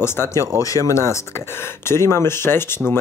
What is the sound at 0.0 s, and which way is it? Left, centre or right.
Speech, left.